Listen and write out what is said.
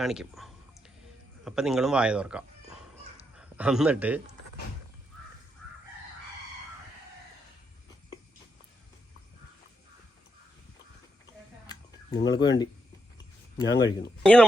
കാണിക്കും. അപ്പം നിങ്ങളും വായ തുറക്കാം. എന്നിട്ട് നിങ്ങൾക്ക് വേണ്ടി ഞാൻ കഴിക്കുന്നു. ഇനി.